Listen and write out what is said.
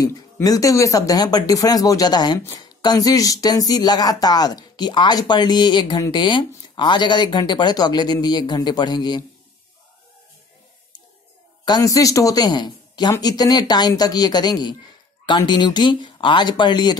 मिलते हुए शब्द हैं बट डिफरेंस बहुत ज्यादा है। कंसिस्टेंसी लगातार, कि आज पढ़ लिए 1 घंटे, आज अगर 1 घंटे पढ़े तो अगले दिन भी 1 घंटे पढ़ेंगे। कंसिस्ट होते हैं कि हम इतने टाइम तक ये करेंगे। कंटिन्यूटी, आज पढ़ लिए तो।